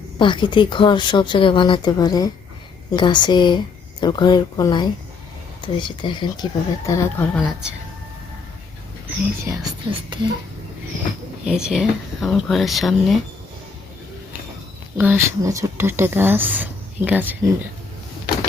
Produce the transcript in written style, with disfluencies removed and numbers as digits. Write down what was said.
প্রাকৃতিক ঘর সব জায়গায় বানাতে পারে, গাছে, তার ঘরের কোনায়। তো এই যে দেখেন কিভাবে তারা ঘর বানাচ্ছে। এই যে আস্তে আস্তে, এই যে আমার ঘরের সামনে ছোট্ট একটা গাছ, এই গাছের।